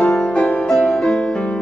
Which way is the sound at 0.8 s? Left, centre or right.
Centre.